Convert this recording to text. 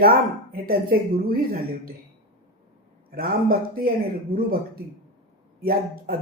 राम हे त्यांचे गुरुही झाले होते. रामभक्ती आणि गुरुभक्ती या.